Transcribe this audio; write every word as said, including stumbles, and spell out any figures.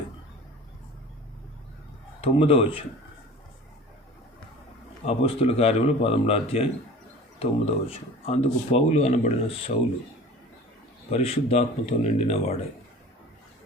తొమ్మిదో వచనం. అపొస్తలుల కార్యములు పదమూడో అధ్యాయం తొమ్మిదో వచనం. అందుకు పౌలు అనబడిన సౌలు పరిశుద్ధాత్మతో నిండిన వాడై.